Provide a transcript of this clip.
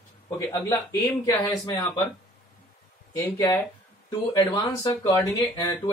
okay, अगला M क्या है इसमें, यहाँ पर एम क्या है, to advance